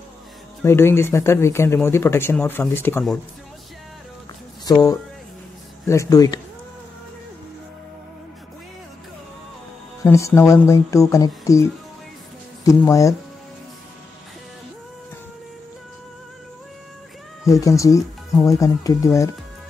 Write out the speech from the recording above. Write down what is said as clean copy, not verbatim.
By doing this method, we can remove the protection mode from the stick-on board. So let's do it. Friends, now I am going to connect the thin wire. Here you can see how I connected the wire.